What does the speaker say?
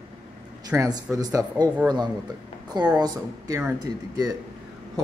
Transfer the stuff over along with the coral, so guaranteed to get